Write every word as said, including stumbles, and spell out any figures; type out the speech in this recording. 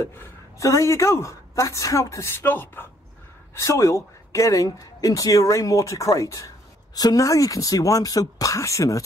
So there you go. That's how to stop soil getting into your rainwater crate. So now you can see why I'm so passionate.